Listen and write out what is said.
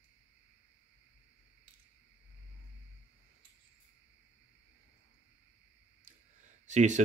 See, so